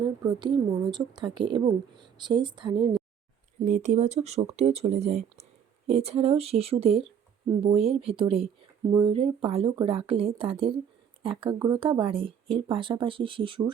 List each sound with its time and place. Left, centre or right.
0.0 s speech: centre
3.7 s speech: right